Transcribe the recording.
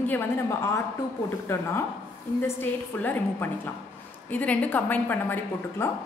இங்கே வந்து நம்ம R2 போட்டுக்கிட்டோம்னா இந்த ஸ்டேட் ஃபுல்லாக ரிமூவ் பண்ணிக்கலாம். இது ரெண்டும் கம்பைன் பண்ண மாதிரி போட்டுக்கலாம்.